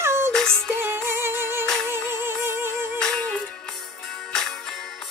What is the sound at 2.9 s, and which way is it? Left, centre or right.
Music, centre.